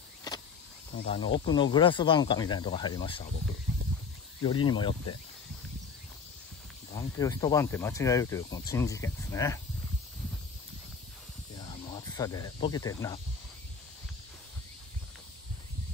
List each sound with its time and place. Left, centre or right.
0.3 s vehicle: centre
0.9 s speech: centre
4.4 s speech: centre
6.9 s speech: centre
11.9 s speech: centre